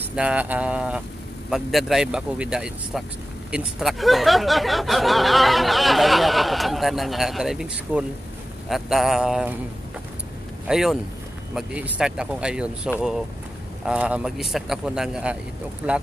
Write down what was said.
Na magda-drive ako with the instructor. So, ang ako papunta ng driving school at ayun, mag-i-start ako ngayon. So, mag-i-start ako ng 8 o'clock.